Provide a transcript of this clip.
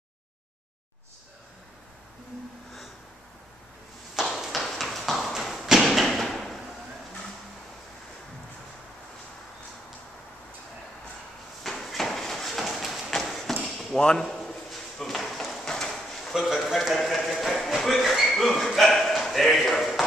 7, 8, 9, 10. One. Boom. Quick, cut, cut, cut, cut, cut, cut, quick, boom, cut. There you go.